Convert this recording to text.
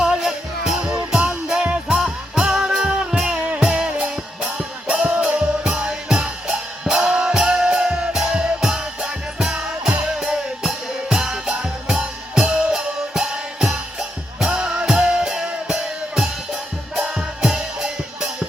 গুরু বান্ধে। রে।